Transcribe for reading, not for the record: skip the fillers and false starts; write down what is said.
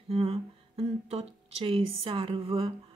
în tot ce-i zarvă.